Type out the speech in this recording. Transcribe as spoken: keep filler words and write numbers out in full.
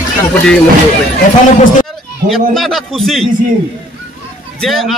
इतना खुशी जे।